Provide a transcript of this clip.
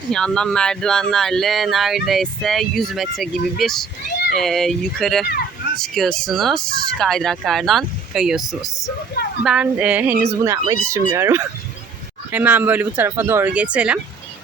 Yandan merdivenlerle neredeyse 100 metre gibi bir yukarı çıkıyorsunuz. Kaydıraklardan kayıyorsunuz. Ben henüz bunu yapmayı düşünmüyorum. Hemen böyle bu tarafa doğru geçelim.